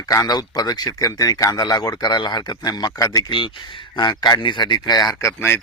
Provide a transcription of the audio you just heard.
कांदा उत्पादक शेतकऱ्यांनी त्यांनी कांदा लागवड करायला हरकत नाही. मका देखील काढणीसाठी काही हरकत नाही.